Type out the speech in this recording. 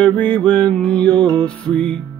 When you're free.